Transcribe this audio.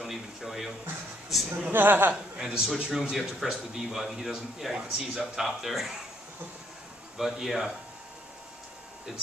Don't even kill you. And to switch rooms, you have to press the B button. He doesn't, yeah, you can see he's up top there. But yeah, it's.